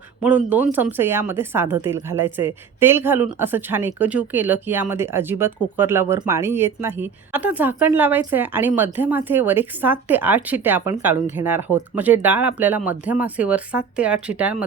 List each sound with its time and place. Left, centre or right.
0.2 s a woman's voice: centre